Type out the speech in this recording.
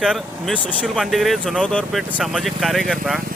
मी सुशील बांदिगरे, जुनावदारपेठ सामाजिक कार्यकर्ता.